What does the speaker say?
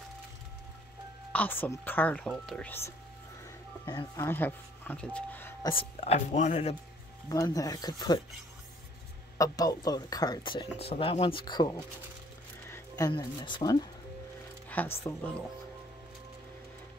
Awesome card holders. And I've wanted a one that I could put a boatload of cards in. So that one's cool. And then this one has the little